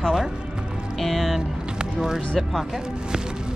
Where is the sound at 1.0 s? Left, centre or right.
Centre.